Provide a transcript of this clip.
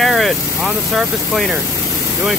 Jared on the surface cleaner, doing